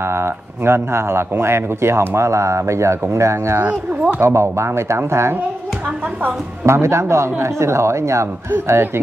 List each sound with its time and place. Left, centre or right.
0.0 s speech: right
3.6 s speech: right
4.2 s speech: right
6.6 s speech: right